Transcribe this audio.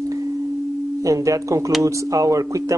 And that concludes our quick